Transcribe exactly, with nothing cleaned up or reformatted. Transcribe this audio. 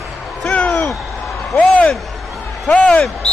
Two, one, time.